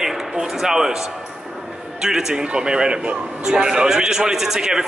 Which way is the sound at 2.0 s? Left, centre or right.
Centre.